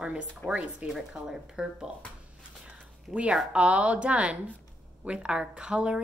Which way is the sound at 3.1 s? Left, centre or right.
Right.